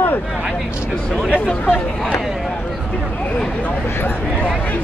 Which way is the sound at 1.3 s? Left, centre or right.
Left.